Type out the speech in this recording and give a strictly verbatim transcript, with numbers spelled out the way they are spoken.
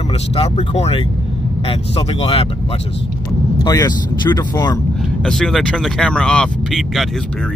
I'm gonna stop recording and something will happen. Watch this. Oh yes, and true to form, as soon as I turned the camera off, Pete got his period.